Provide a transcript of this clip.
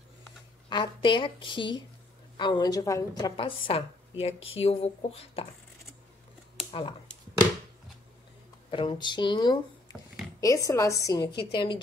Até aqui, aonde vai ultrapassar. E aqui eu vou cortar. Olha lá. Prontinho. Esse lacinho aqui tem a medida.